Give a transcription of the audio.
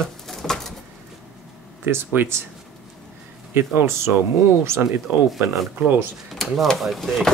This switch, it also moves and it open and close. And now I take